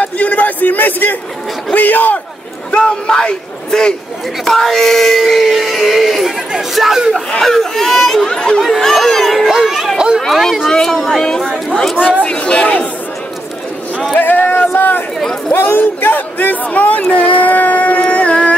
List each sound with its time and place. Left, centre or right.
0.0 s a sound: left
1.7 s speech: left
2.7 s speech: centre
8.6 s speech: centre
9.7 s a sound: centre
9.9 s a sound: centre
10.2 s speech: centre
10.7 s speech: centre
12.2 s speech: left
14.1 s speech: left
15.1 s speech: centre
15.5 s speech: left